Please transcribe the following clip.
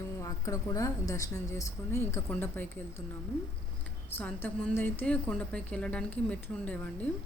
అక్కడ కూడా దర్శనం చేసుకొని ఇంకా కొండపైకి వెళ్తున్నాము. సో అంతకుముందు అయితే కొండపైకి వెళ్ళడానికి మెట్లు ఉండేవండి.